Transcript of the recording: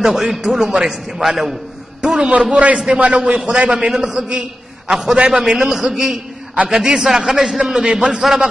دوایي ټول عمر استعمالوو، ټول عمر ګوره استعمالوو، وایي خدای به مې نن ښه کړي، خدای به مې نن ښه کړي، که دې سره ښه نه شلم نو دې بل سره به.